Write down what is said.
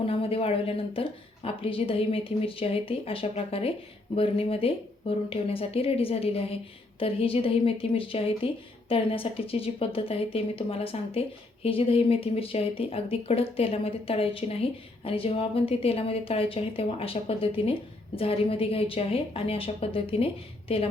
उन्हामध्ये वाळवल्यानंतर आपली जी दही मेथी मिरची आहे ती अशा प्रकारे बरणीमध्ये भरून ठेवण्यासाठी रेडी झालेली आहे. तर ही जी दही मेथी मिरची आहे ती तळण्यासाठीची जी पद्धत आहे ते मी तुम्हाला सांगते. ही जी दही मेथी मिरची आहे ती अगदी कडक तेलामध्ये तळायची नाही आणि जेव्हा आपण ती तेलामध्ये तळायची आहे तेव्हा अशा पद्धतीने झारीमध्ये घ्यायची आहे आणि अशा पद्धतीने तेला.